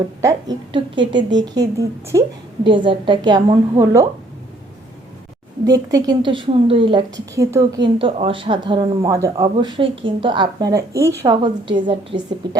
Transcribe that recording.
একটু কেটে দেখিয়ে দিচ্ছি ডেজার্টটা কেমন হলো। দেখতে কিন্তু সুন্দরই লাগছে, খেতেও কিন্তু অসাধারণ মজা। অবশ্যই কিন্তু আপনারা এই সহজ ডেজার্ট রেসিপিটা